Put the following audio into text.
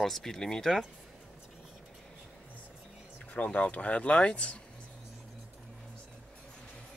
Speed limiter, front auto headlights.